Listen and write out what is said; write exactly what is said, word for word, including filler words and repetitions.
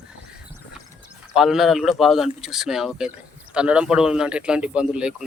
పాలనరాలు కూడా బాగా కనిపించేస్తున్నాయి ఆవుకైతే. తన్నడం పొడవు అంటే ఎట్లాంటి ఇబ్బందులు లేకుండా.